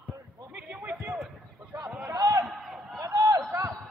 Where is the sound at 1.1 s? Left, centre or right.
Centre.